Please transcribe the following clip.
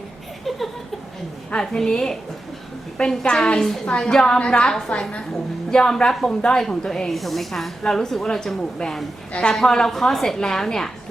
อ่ะทีนี้เป็นการยอมรับ ไฟมา ยอมรับปมด้อยของตัวเองถูกไหมคะ เรารู้สึกว่าเราจมูกแบน แต่พอเราเคาะเสร็จแล้วเนี่ย